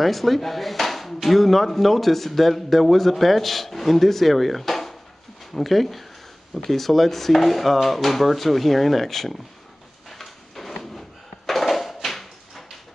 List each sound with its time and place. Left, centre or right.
0.0 s speech: centre
10.0 s drawer open or close: centre